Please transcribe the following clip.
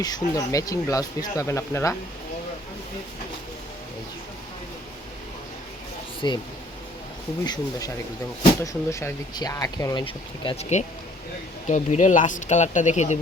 সুন্দর matching blouse piece পাবেন আপনারা। সেম খুবই সুন্দর শাড়িগুলো দেখুন, কত সুন্দর শাড়ি দিচ্ছি আখি অনলাইন শপ থেকে আজকে। তো ভিডিও লাস্ট কালারটা দেখিয়ে দেবো।